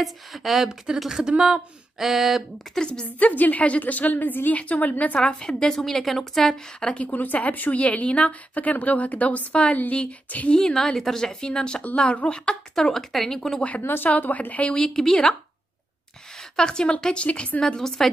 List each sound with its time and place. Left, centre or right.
0.0 s a sound: centre
0.7 s speech: centre
1.4 s a sound: centre
3.2 s a woman's voice: left
5.2 s a woman's voice: centre
6.8 s a woman's voice: left
9.5 s a woman's voice: left
10.6 s a woman's voice: centre
12.7 s a sound: centre
13.6 s a woman's voice: left
13.8 s a woman's voice: left
14.7 s a woman's voice: centre
16.5 s a woman's voice: centre
17.6 s a woman's voice: centre